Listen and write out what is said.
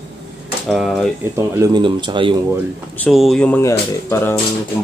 Itong aluminum tsaka yung wall. So, yung mangyari, parang kung